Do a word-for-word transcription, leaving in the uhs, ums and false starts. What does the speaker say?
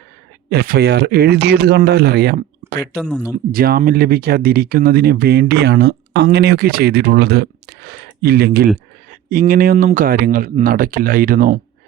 F I R എഴുതിയത് കണ്ടാലറിയാം, പെട്ടെന്നൊന്നും ജാമ്യം ലഭിക്കാതിരിക്കുന്നതിന് വേണ്ടിയാണ് അങ്ങനെയൊക്കെ ചെയ്തിട്ടുള്ളത്. ഇല്ലെങ്കിൽ ഇങ്ങനെയൊന്നും കാര്യങ്ങൾ നടക്കില്ലായിരുന്നു.